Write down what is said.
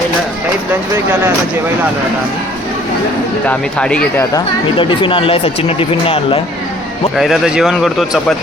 काहीच lunch break झाला, आता जेवायला आलो आता आम्ही. इथं आम्ही थाळी घेते आता. मी तर टिफिन आणलाय, सचिनने टिफिन नाही आणलाय. काही आता जेवण करतो, चपाती.